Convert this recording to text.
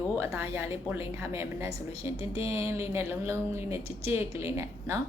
ကိုအသားရလေးပို့လိမ်းထားမယ်မနက်ဆိုလို့ရှိရင်တင်းတင်းလေးနဲ့လုံးလုံးလေးနဲ့ကြစ်ကြစ်ကလေးနဲ့နော်။